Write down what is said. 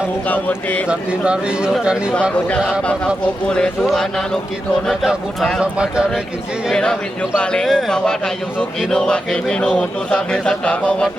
Bahuggavanti. Santindriyo ca nipako ca appagabbho kulesu ananugiddho. Na ca khuddaṃ samācare kiñci yena viññū pare upavadeyyuṃ. Sukhino vā khemino hontu sabbe sattā bhavantu